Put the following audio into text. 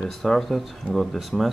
Restarted, got this message.